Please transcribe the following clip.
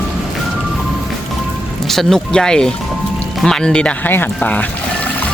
สนุกใหญ่ มันดีนะให้อาหารปลา